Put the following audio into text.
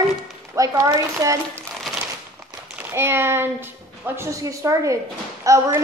Like I already said, and let's just get started. We're gonna